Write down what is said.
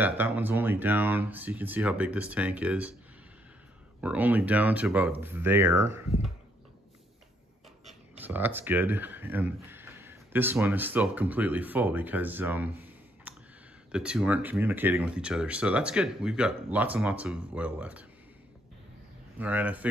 That one's only down, so you can see how big this tank is. We're only down to about there. So that's good. And this one is still completely full because the two aren't communicating with each other. So that's good. We've got lots and lots of oil left. All right, I figured.